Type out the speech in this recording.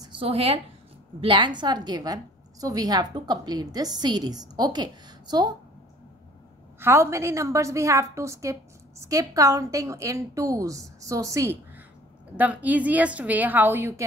So here blanks are given. So we have to complete this series. Okay. So how many numbers we have to skip? Skip counting in twos. So see, the easiest way how you can